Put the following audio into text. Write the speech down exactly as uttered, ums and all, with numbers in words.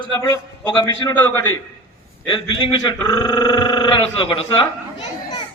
వచ్చినప్పుడు ఒక మిషన్ ఉంటుంది ఒకటి, ఏది బిల్డింగ్ మిషన్ అని వస్తుంది ఒకటి, వస్తుందా?